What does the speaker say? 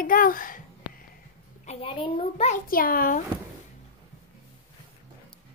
Go. I got a new bike, y'all.